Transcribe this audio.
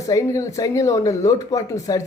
సైన్యంలో ఉన్న లోటుపాట్లను సరి.